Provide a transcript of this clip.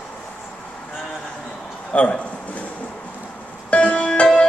All right.